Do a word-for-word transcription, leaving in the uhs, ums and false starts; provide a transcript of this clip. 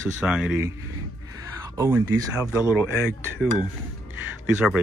Society. Oh, and these have the little egg too. These are by